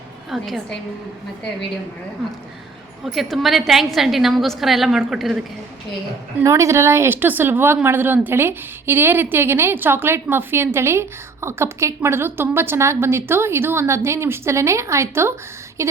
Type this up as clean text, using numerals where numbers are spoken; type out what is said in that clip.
Next time ಮತ್ತೆ video ಮಾಡಿ. Okay, ತುಂಬಾ thanks aunty, ನಮಗೋಸ್ಕರ ಎಲ್ಲ ಮಾಡಿಕೊಟ್ಟಿರೋದಕ್ಕೆ. ಓಕೆ. ನೋಡಿದ್ರಲ್ಲ ಎಷ್ಟು ಸುಲಭವಾಗಿ ಮಾಡಿದ್ರು ಅಂತೇಳಿ. ಇದೇ ರೀತಿಯಾಗಿಯೇ ಚಾಕ್ಲೇಟ್ ಮಫಿ ಅಂತೇಳಿ ಕಪ್ ಕೇಕ್ ಮಾಡಿದ್ರು, ತುಂಬ ಚೆನ್ನಾಗಿ ಬಂದಿತ್ತು. ಇದು ಒಂದು 15 ನಿಮಿಷದಲ್ಲೇ ಆಯಿತು. ಇದು.